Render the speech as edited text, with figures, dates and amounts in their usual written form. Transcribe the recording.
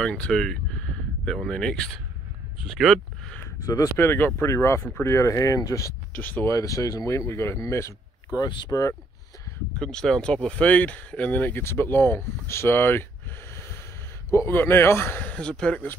Going to that one there next, which is good. So this paddock got pretty rough and pretty out of hand, just the way the season went. We got a massive growth spurt, couldn't stay on top of the feed, and then it gets a bit long. So what we've got now is a paddock that's